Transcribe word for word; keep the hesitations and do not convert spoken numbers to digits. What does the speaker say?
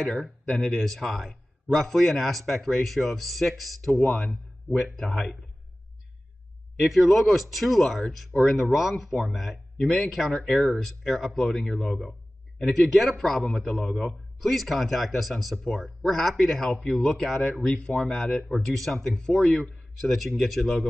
Than it is high, roughly an aspect ratio of six to one width to height. If your logo is too large or in the wrong format, you may encounter errors uploading your logo. And if you get a problem with the logo, please contact us on support. We're happy to help you look at it, reformat it, or do something for you so that you can get your logo.